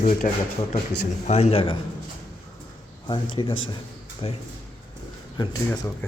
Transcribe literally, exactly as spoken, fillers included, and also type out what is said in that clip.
দুই টাকা ছোট কিচেন, ফাইন জায়গা, ফাইন, ঠিক আছে ভাই, হ্যাঁ ঠিক আছে, ওকে।